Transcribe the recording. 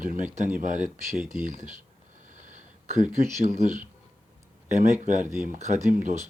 Öldürmekten ibaret bir şey değildir. 43 yıldır emek verdiğim kadim dost.